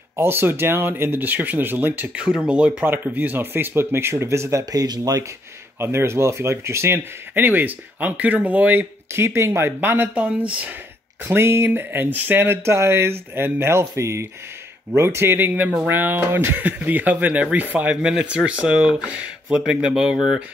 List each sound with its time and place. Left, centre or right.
0.1 s speech: right
2.2 s speech: centre
2.9 s speech: right
4.8 s speech: right
5.8 s speech: right
9.1 s speech: right
10.1 s speech: centre
11.2 s speech: right; by 20.4 s centre